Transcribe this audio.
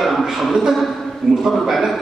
عند حضرتك ومرتبط بعلاج.